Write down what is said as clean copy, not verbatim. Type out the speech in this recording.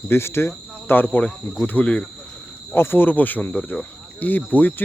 বৃষ্টি, তারপরে গোধূলির অপূর্ব সৌন্দর্য। এই বৈচিত্র্য।